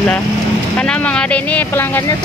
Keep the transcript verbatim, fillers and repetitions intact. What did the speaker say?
Lah, karena Mang Ade ini pelanggannya.